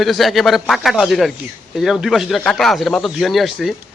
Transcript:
হইতেছে একেবারে পাকাটা যেটা আর কি, এই যেটা দুই পাশে যেটা কাটা আছে, এটা মাত্র ধুয়ে নিয়ে আসছি।